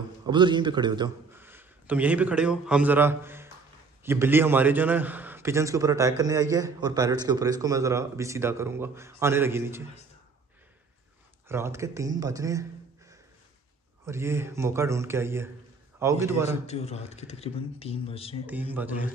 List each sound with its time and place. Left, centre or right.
0.3 s a man's voice: centre
11.4 s a man's voice: centre
14.0 s a man's voice: centre
16.4 s speech: centre
18.5 s a man's voice: centre